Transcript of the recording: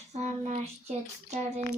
12, 4.